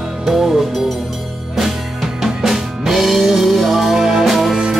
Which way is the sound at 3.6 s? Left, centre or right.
Centre.